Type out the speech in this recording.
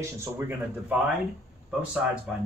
So we're going to divide both sides by